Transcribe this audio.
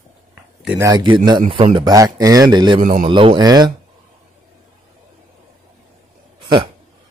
They not getting nothing from the back end. They living on the low end. Huh.